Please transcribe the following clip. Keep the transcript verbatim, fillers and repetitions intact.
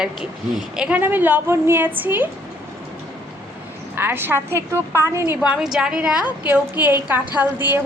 আর কি। এখানে আমি লবণ নিয়েছি আর সাথে একটু পানি নিব। আমি জানি না কেউ কি এই কাঁঠাল দিয়ে।